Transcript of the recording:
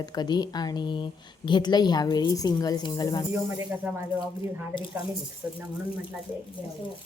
कधी आणि घेतलं ह्यावेळी सिंगल सिंगल. व्हिडिओमध्ये कसा माझा अगदी हात रिकामी दिसत ना, म्हणून म्हटलं ते घ्यावं.